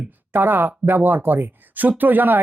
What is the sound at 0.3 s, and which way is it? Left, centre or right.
Speech, right.